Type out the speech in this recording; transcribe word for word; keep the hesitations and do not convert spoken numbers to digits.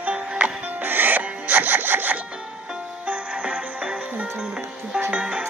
Gonna tell me to put the giant.